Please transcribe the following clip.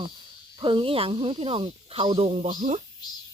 เพิงอีหยังฮึพี่น้องเขาดงบ่ฮึ